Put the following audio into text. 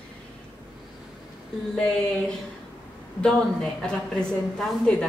Le donne rappresentate da